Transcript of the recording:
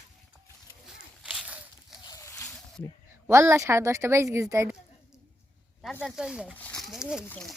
ওয়াল্লা 10:30 বেজে গেছে, তাই তাড়াতাড়ি চলে যায়, দেরি হয়ে গেছে।